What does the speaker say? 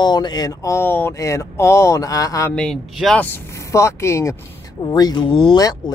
On and on and on. I mean, just fucking relentless.